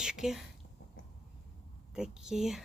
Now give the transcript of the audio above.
Такі.